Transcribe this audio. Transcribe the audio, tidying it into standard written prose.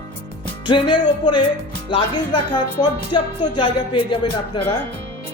ট্রেনের ওপরে লাগেজ রাখার পর্যাপ্ত জায়গা পেয়ে যাবেন আপনারা।